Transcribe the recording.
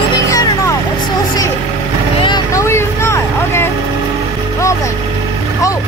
Moving yet or not? Let's still see. And no, he is not. Okay. Well then. Oh,